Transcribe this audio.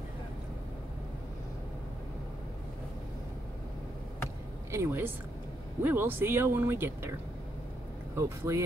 Anyways, we will see you when we get there. Hopefully